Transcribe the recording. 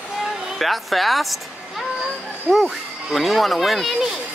That fast? Woo! When you want to win.